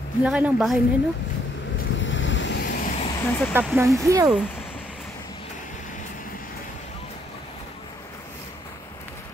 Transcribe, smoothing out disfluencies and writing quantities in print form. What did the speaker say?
Ang laki ng bahay na, no? Nasa top ng hill.